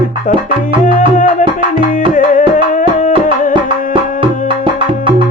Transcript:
தட்டியே நீரே.